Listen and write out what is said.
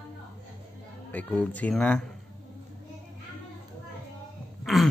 Pekul Cina.